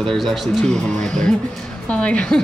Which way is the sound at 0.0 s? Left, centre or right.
Centre.